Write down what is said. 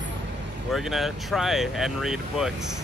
We're gonna try and read books.